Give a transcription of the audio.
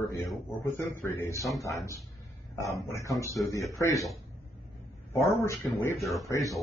Review, or within 3 days sometimes, when it comes to the appraisal. Borrowers can waive their appraisal.